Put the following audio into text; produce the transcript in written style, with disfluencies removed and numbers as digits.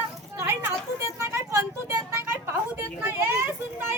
काही नातू देत नाही, काही पंतू देत नाही, काही पाहू देत नाही. ए सुनबाई.